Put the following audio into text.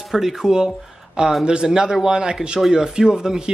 Pretty cool. There's another one. I can show you a few of them here.